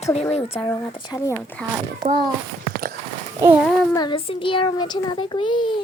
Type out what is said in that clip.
ကလေးလေးကိုကြတော့ငါတခြားနေရာထားလိုက်ကွာ။အဲမမစင်ပြရမယ်ထင်တာပဲကွယ်။